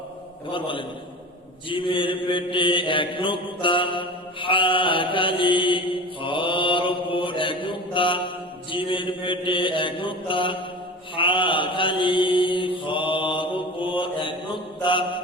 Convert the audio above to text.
এবার বলেন, জিমের পেটে এক নোক্তা, হা খালি, খর উপর এক নোক্তা। জিমের পেটে এক নোক্তা, হা খালি, খর উপর এক নোক্তা।